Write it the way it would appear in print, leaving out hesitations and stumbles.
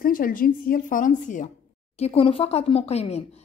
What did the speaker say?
على الجنسية الفرنسية، كيكونوا فقط مقيمين.